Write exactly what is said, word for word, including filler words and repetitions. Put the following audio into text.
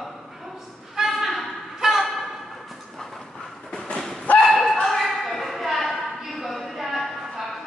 Oops. Kyle, tunnel. Tunnel. Over. Go to the dot. You go to the dot. Talk to.